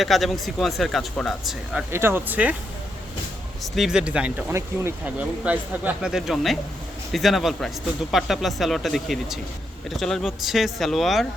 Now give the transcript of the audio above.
কাজ এবং সিকোয়েন্সের কাজ করা আছে। আর এটা হচ্ছে স্লিভসের ডিজাইনটা অনেক ইউনিক থাকবে এবং প্রাইস থাকবে আপনাদের জন্য রিজনেবল প্রাইস। তো দুপাট্টা প্লাস সালোয়ারটা দেখিয়ে দিচ্ছি। এটা চলে আসবে হচ্ছে সালোয়ার।